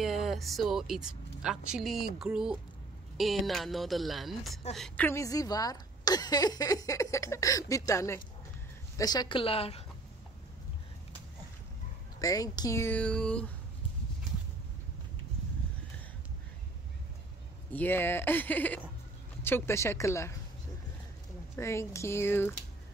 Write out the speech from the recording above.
Yeah, so it's actually grew in another land. Kırmızı var. Bir tane. Teşekkürler. Thank you. Yeah. Çok teşekkürler. Thank you.